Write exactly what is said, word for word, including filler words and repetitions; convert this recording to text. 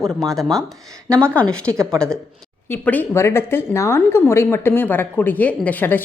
ஒரு மாதமாக நமக்கு அனுஷ்டிக்கப்படுது. இப்படி வருடத்தில் நான்கு முறை மட்டுமே வரக்கூடிய இந்த ஷட.